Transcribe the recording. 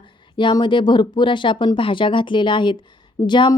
यामध्ये भरपूर अशा आपण भाज्या घातलेल्या आहेत, ज्या.